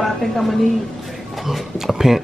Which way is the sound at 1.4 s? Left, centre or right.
Centre.